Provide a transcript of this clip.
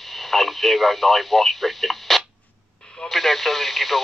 And 09 was drifting. Copy that, sir. We'll keep a